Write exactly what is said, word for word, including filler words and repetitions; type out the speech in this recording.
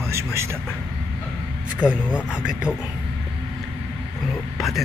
回しました。使うのはハケとこのパテ。